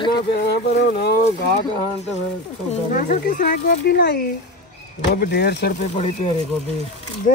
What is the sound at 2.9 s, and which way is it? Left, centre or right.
Speech, left.